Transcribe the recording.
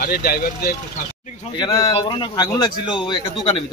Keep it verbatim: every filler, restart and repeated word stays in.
আরে ড্রাইভার যে একটু এখানে আগুন লাগছিল একটা দোকানের ভিতরে।